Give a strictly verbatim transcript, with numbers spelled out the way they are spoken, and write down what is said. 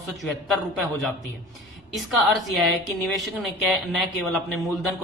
सौ चौहत्तर रुपए हो जाती है। इसका अर्थ यह है कि निवेशक ने न केवल अपने मूलधन को।